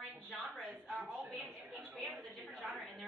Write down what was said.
Genres. Each band was a different genre, and they're.